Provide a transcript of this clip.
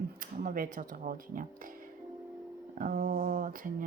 No wiecie, o co chodzi, nie? Oceniam.